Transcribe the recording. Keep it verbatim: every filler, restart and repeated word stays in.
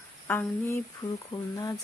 Angni pul kolna.